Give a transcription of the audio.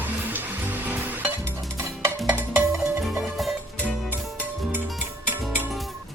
(no speech)